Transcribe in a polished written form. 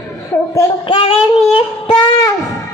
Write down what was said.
Tengkaren Yesus.